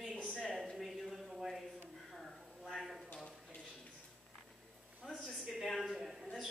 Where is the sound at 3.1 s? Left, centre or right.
Left.